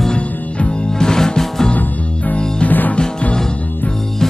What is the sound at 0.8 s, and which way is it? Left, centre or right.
Music, left.